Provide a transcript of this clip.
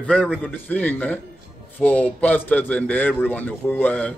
Very good thing for pastors and everyone who